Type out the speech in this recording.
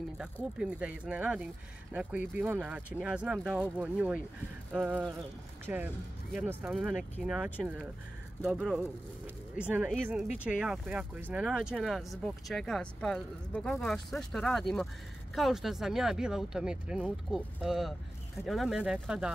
I da kupim i da je iznenadim na koji bilo način. Ja znam da ovo njoj će jednostavno na neki način dobro, bit će jako, jako iznenađena. Zbog čega? Pa zbog ovoga sve što radimo, kao što sam ja bila u tom trenutku kad je ona meni rekla da